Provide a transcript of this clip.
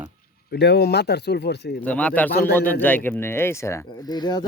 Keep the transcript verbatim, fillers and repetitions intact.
এটা ও মাথার চুল পড়ছে। তো মাথার চুল মধুর যায় কেমনে? এই সারা। এটা।